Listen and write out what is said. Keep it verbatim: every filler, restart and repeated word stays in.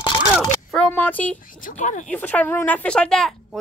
No. For real, Monty? You for trying to ruin that fish like that?